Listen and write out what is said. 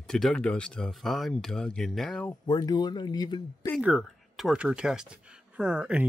To Doug Does Stuff. I'm Doug, and now we're doing an even bigger torture test for our